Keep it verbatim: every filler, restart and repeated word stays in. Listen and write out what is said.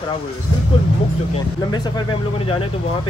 ख़राब हुए, बिल्कुल मुक चुके हैं। लंबे सफ़र पे हम लोगों ने जाना है तो वहाँ पे।